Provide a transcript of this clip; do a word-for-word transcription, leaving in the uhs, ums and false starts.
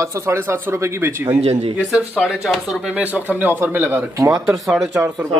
सात सौ साढ़े सात सौ रुपए की बेची। हाँ जी हाँ जी। ये सिर्फ साढ़े चार सौ रुपए में इस वक्त हमने ऑफर में लगा रखी है, मात्र साढ़े चार सौ रुपए।